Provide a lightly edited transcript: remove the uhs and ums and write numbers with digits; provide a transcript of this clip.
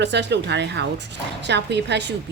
Research လုပ်ထားတဲ့ဟာကိုရှာဖွေဖတ်ရှုပြီး။